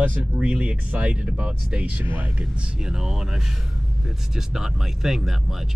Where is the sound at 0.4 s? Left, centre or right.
Right.